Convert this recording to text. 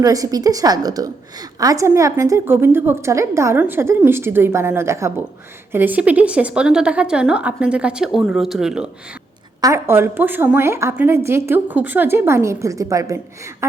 রেসিপিতে স্বাগত। আজ আমি আপনাদের গোবিন্দভোগ চালের দারুণ স্বাদের মিষ্টি দই বানানো দেখাবো। রেসিপিটি শেষ পর্যন্ত দেখার জন্য আপনাদের কাছে অনুরোধ রইল। আর অল্প সময়ে আপনারা যে কেউ খুব সহজে বানিয়ে ফেলতে পারবেন। আর